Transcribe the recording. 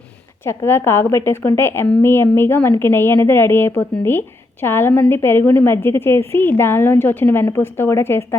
చక్కగా కాగబెట్టేసుకుంటే ఎమ్మీ ఎమ్మీగా మనకి నెయ్యి అనేది రెడీ అయిపోతుంది. చాలామంది పెరుగుని మజ్జిగ చేసి దానిలోంచి వచ్చిన వెన్నపూసతో కూడా చేస్తారు.